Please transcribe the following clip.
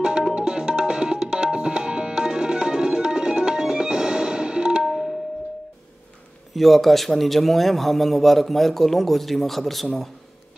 यो आकाशवाणी जम्मू है। मोहम्मद मुबारक माहिर कोलों गोजरी में खबर सुनो।